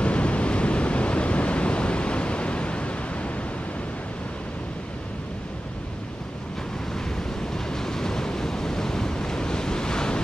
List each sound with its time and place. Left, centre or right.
0.0 s waves: left
7.5 s waves: centre